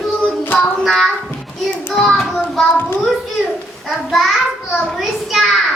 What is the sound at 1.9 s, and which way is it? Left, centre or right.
Child singing, centre.